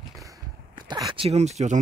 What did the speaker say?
딱 지금 요 정도.